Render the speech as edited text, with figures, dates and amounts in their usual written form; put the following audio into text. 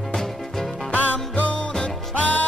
I'm gonna try.